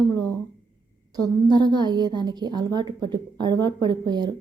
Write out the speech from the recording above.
తొందరగా అయ్యేదానికి అలవాటు పడిపోయారు.